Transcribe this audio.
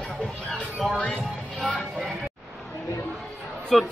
So